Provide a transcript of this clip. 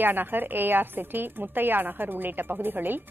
Nagar, AR city, Muthiah Nagar உள்ளிட்ட பகுதிகளில்.